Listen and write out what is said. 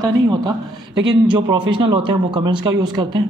नहीं होता, लेकिन जो प्रोफेशनल होते हैं वो कमेंट्स का यूज़ करते हैं।